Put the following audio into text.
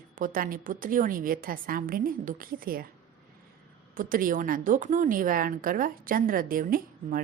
પોતાની પુત્રીઓની વ્યથા સાંભળીને દુઃખી થયા. પુત્રીઓના દુઃખનું નિવારણ કરવા ચંદ્રદેવને મળ્યા.